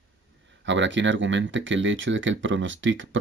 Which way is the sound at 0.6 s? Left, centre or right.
Right.